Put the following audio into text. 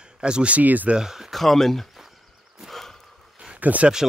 As we see is the common conception.